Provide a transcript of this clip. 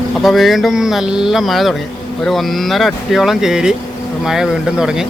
അപ്പോൾ വീണ്ടും നല്ല മഴ തുടങ്ങി. ഒരു 1.5 അട്ടിയോളം കയറി മഴ വീണ്ടും തുടങ്ങി.